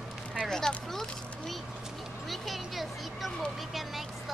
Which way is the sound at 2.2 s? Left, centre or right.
Centre.